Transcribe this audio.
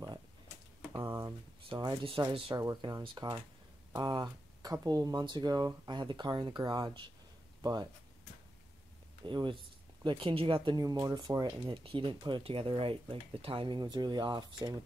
But so I decided to start working on his car. A couple months ago, I had the car in the garage, but it was like Kinji got the new motor for it, and he didn't put it together right. Like the timing was really off. Same with